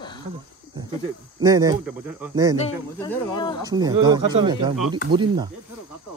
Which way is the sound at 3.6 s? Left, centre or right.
Centre.